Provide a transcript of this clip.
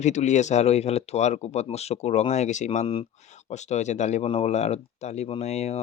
তুলি আছে। আৰু এইফালে ধোঁৱাৰ কোবত মোৰ চকু ৰঙা হৈ গৈছে, ইমান কষ্ট হৈছে দালি বনাবলৈ। আৰু দালি বনাই।